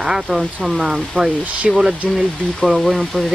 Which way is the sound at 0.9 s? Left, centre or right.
Centre.